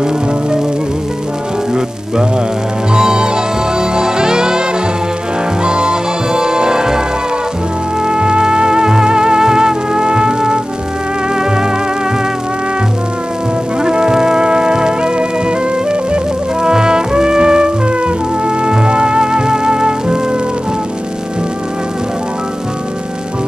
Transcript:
Goodbye.